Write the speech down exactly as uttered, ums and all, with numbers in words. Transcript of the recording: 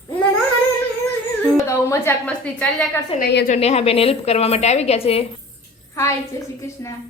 તો આવું મજાક મસ્તી ચાલ્યા કરશે ને. અહીંયા જો નેહાબેન હેલ્પ કરવા માટે આવી ગયા છે. હાય, જય શ્રી કૃષ્ણ.